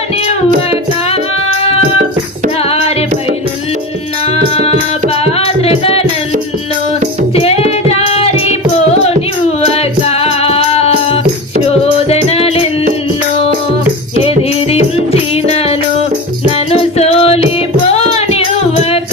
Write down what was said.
దారిపైనున్న పాత్రగా నన్ను చేజారిపోనివ్వక, శోధనలెన్నో ఎదిరించినను నన్ను సోలిపోనివ్వక.